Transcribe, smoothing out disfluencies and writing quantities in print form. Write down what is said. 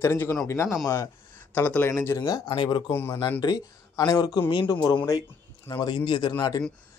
தெரிஞ்சுக்கணும் அப்படின்னா நம்ம தளத்தில் இணைஞ்சிருங்க. அனைவருக்கும் நன்றி. அனைவருக்கும் மீண்டும் ஒரு முறை நமது இந்திய திருநாட்டின்